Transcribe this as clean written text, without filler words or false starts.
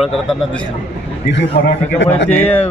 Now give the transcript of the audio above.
करताना दिसलो. त्याच्यामुळे ते.